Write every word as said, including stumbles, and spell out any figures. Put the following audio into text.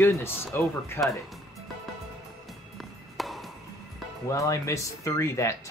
Goodness, overcut it. Well, I missed three that